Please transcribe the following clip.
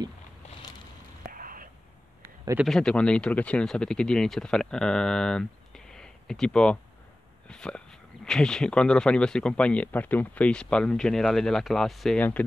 Avete presente quando in interrogazione non sapete che dire e iniziate a fare è tipo cioè, quando lo fanno i vostri compagni parte un facepalm generale della classe e anche.